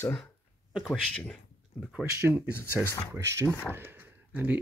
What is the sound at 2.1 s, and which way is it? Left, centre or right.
Speech, right.